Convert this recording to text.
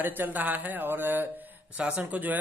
चल रहा है और शासन को जो है।